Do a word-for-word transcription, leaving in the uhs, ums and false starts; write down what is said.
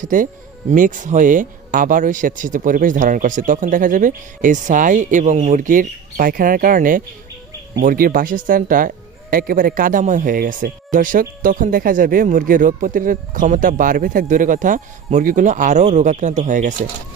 সাথে মিক্স হয়ে আবার ওই স্যাঁতসেঁতে পরিবেশ ধারণ করছে। তখন দেখা যাবে এই ছাই এবং মুরগির পায়খানার কারণে মুরগির বাসস্থানটা একেবারে কাদাময় হয়ে গেছে। দর্শক, তখন দেখা যাবে মুরগির রোগ প্রতিরোধ ক্ষমতা বাড়বে থাক দূরের কথা, মুরগিগুলো আরও রোগাক্রান্ত হয়ে গেছে।